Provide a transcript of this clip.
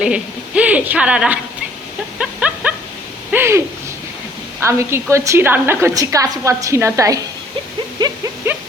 সারা রাত। আমি কি করছি, রান্না করছি, কাজ পাচ্ছি না তাই।